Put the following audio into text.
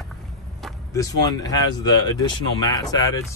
This one has the additional mats added.